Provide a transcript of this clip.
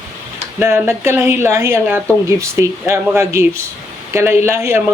Na nagkalahi-lahi ang atong gifts, mga gifts, kalahi-lahi ang mga.